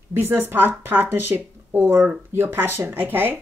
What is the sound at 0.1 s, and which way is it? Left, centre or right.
Speech, right.